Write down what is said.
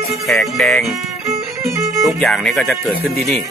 แขกแดง ทุกอย่างนี้ก็จะเกิดขึ้นที่นี่